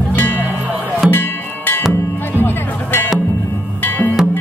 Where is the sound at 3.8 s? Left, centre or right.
Left.